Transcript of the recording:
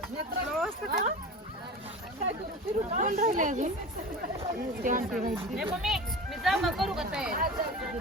कोण राहिले अजून? मी जाऊ का, करू का तयार?